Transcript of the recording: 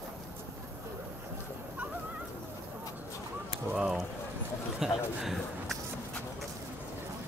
Wow.